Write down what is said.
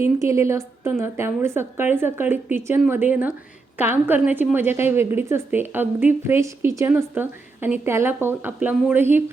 Clean केलेलं असतं ना, त्यामुळे सकाळी सकाळी किचनमध्ये ना काम करण्याची मजा काही वेगळीच असते. अगदी फ्रेश किचन असतं आणि त्याला पाहून आपला मूडही.